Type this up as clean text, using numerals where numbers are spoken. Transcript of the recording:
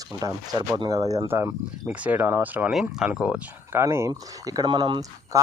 ఉంటాం, సరిపోతుంది కదా, ఇదంతా మిక్స్ చేయడం అనవసరం అని అనుకోవచ్చు. కానీ ఇక్కడ మనం.